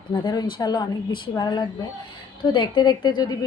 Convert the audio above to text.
আপনাদেরও ইনশাল্লাহ অনেক বেশি ভালো লাগবে। তো দেখতে দেখতে যদি।